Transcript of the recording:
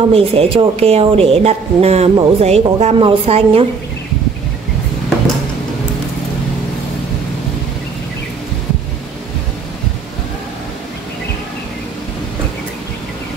Mình sẽ cho keo để đặt mẫu giấy có gam màu xanh nhé.